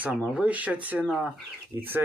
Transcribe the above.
Сама вища ціна, і це.